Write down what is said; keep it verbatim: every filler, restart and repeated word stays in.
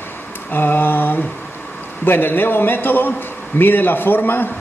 Uh, bueno, el nuevo método mide la forma.